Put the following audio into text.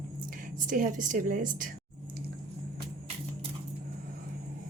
Stay happy, stay blessed.